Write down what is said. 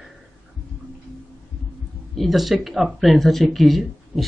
ये just check, आप अपने आंसर चेक कीजिए।